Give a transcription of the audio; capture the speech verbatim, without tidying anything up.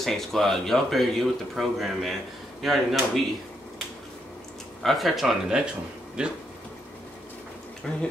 Ain't Squad. Y'all better get with the program, man. You already know we. I'll catch you on the next one. This.